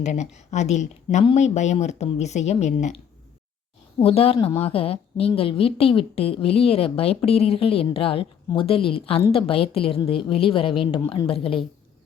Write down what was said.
அதில் நம்மை பயமுறுத்தும் விஷயம் என்ன? உதாரணமாக, நீங்கள் வீட்டை விட்டு வெளியேற பயப்படுகிறீர்கள் என்றால் முதலில் அந்த பயத்திலிருந்து வெளிவர வேண்டும் அன்பர்களே.